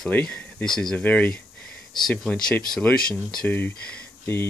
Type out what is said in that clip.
This is a very simple and cheap solution to the